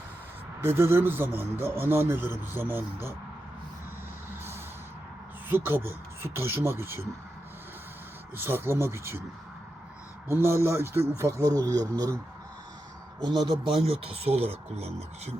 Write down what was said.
Dedelerimiz zamanında, anneannelerimiz zamanında su kabı, su taşımak için, saklamak için, bunlarla işte ufaklar oluyor bunların. Onlar da banyo tası olarak kullanmak için.